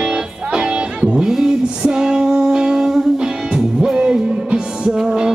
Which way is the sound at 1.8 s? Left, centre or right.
Centre.